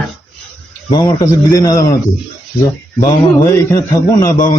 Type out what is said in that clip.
বাবা মার কাছে বিদায় না যাবে না তো। বাবা মা হয়ে এখানে থাকবো না বাবা।